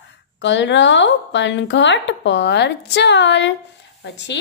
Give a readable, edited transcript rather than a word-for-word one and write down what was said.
કલરવ પનઘટ પર ચલ. પછી.